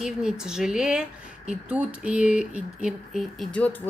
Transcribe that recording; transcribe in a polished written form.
Тяжелее. И тут и идет.